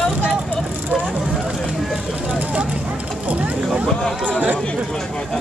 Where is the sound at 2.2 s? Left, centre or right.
Right.